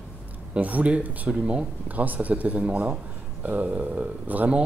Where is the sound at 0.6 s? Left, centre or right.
Right.